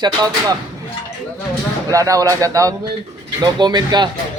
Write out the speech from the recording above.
Shout out ba? Wala na, wala shout out. No comment ka.